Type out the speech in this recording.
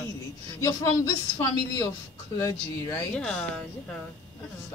Really? You're from this family of clergy, right? Yeah.